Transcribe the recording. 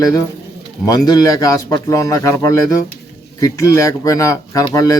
లేదు, మందులు లేక హాస్పిటల్లో ఉన్నా కనపడలేదు, కిట్లు లేకపోయినా కనపడలేదు.